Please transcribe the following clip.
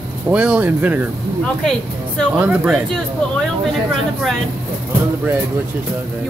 Oil and vinegar. Okay, so what we're going to do is put oil and vinegar on the bread. On the bread, which is You